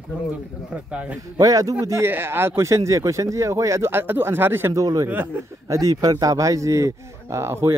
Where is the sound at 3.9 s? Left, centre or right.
Right.